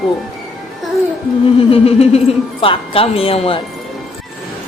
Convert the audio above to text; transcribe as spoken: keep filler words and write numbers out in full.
পাক্কা মেয়ে আমার।